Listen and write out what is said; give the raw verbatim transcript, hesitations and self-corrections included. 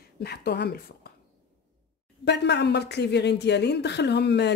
نحطوها من الفوق. بعد ما عمرت les verrines ديالي ندخلهم.